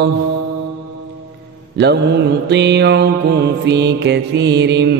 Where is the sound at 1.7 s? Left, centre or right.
Right.